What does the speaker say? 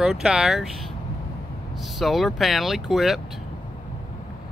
Tires, solar panel equipped.